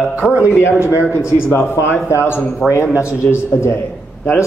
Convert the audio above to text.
Currently, the average American sees about 5,000 VRAM messages a day. That is